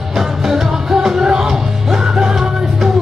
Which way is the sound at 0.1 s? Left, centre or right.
Centre.